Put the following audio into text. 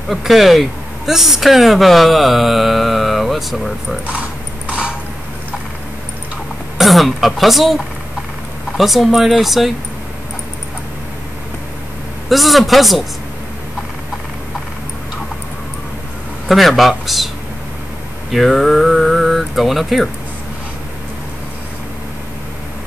Okay, this is kind of a, what's the word for it? A puzzle? Puzzle, might I say? This is a puzzle. Come here, box. You're going up here.